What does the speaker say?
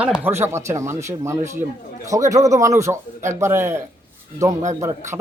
মানে ভরসা পাচ্ছে না মানুষের, মানুষ যে ঠকে ঠকে তো মানুষ একবারে দম একবারে খাটা।